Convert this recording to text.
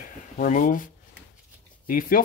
Remove the fuel.